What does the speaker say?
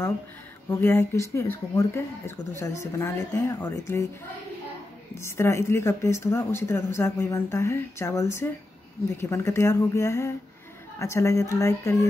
अब हो गया है क्रिस्पी, इसको मोड़ के इसको डोसा जैसे बना लेते हैं। और इडली जिस तरह इडली का पेस्ट होगा उसी तरह डोसा भी बनता है चावल से। देखिए बनकर तैयार हो गया है। अच्छा लगे तो लाइक करिए।